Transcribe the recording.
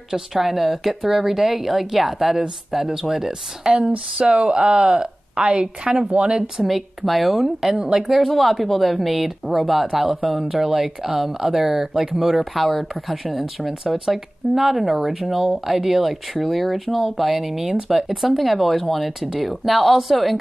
Just trying to get through every day? Like, yeah, that is what it is. And so I kind of wanted to make my own, and like there's a lot of people that have made robot xylophones or like other like motor powered percussion instruments, so it's like not an original idea, like truly original by any means, but it's something I've always wanted to do. Now also in